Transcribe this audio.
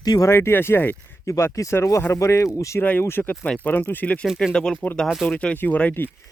ती व्हरायटी अशी आहे की बाकी सर्व हरभरे उशिरा येऊ शकत नाही, परंतु सिलेक्शन 1044 1044 ही व्हरायटी.